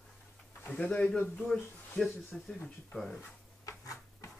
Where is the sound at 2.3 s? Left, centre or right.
Centre.